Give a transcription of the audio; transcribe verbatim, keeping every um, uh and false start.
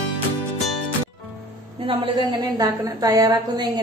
ഇനി നമ്മളിത് എങ്ങനെ ഉണ്ടാക്കണ തയ്യാറാക്കുന്ന എങ്ങനെ.